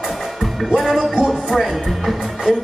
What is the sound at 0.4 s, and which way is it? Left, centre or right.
Music, centre.